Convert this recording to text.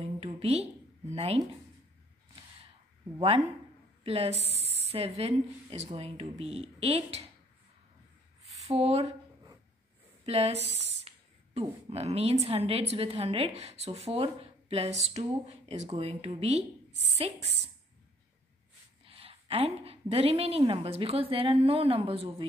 Going to be 9. 1 plus 7 is going to be 8. 4 plus 2 means hundreds with 100. So 4 plus 2 is going to be 6. And the remaining numbers, because there are no numbers over